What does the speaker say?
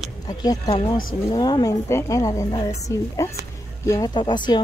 Aquí estamos nuevamente en la tienda de CVS y en esta ocasión.